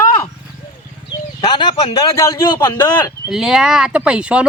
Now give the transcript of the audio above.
ના ના, 15 જ આલજો, 15. લે, આ તો પૈસાનો.